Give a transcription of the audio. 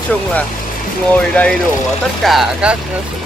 Chung là ngồi đầy đủ ở tất cả các.